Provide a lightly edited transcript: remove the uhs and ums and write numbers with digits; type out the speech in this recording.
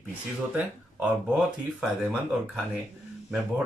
PCs होते हैं और बहुत ही फायदेमंद और खाने में बहुत।